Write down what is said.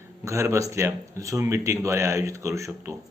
घरबसल्या झूम मीटिंगद्वारे आयोजित करू शकतो.